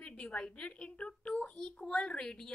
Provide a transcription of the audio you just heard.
Be divided into two equal radial.